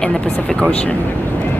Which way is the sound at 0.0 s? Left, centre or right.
Centre.